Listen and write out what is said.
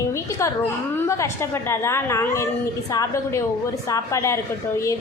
எங்கள் வீட்டுக்கார் ரொம்ப கஷ்டப்பட்டால் தான் நாங்கள் இன்றைக்கி சாப்பிடக்கூடிய ஒவ்வொரு சாப்பாடாக இருக்கட்டும்.